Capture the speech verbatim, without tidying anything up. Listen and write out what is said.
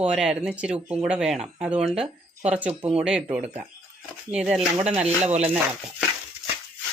പോരായിരുന്നു, ഇച്ചിരി ഉപ്പും കൂടെ വേണം. അതുകൊണ്ട് കുറച്ച് ഉപ്പും കൂടെ ഇട്ട് കൊടുക്കാം. ഇനി ഇതെല്ലാം കൂടെ നല്ലപോലെ ഒന്ന് ഇളക്കാം.